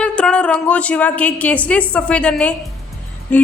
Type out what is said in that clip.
ત્રણ રંગો જેવા કે કેસરી, સફેદ અને